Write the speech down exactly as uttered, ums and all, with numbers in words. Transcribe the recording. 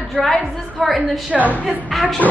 Drives this car in the show, his actual